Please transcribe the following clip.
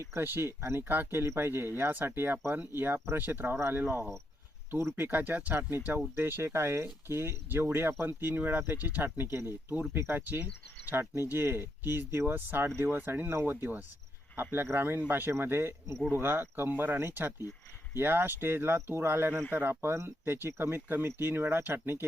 कशी आणि का केली पाहिजे यासाठी आपण या प्रक्षेत्रावर आलेलो आहोत. तूर पिकाच्या छाटणीचा उद्देश एक आहे की जेवढी आपण 3 वेळा त्याची छाटणी केली, तूर पिकाची छाटणी जी आहे 30 दिवस, 60 दिवस आणि 90 दिवस, आपल्या ग्रामीण भाषेमध्ये गुडघा, कंबर आणि छाती या स्टेजला तूर आल्यानंतर आपण त्याची कमीत कमी 3 वेळा छाटणी केली.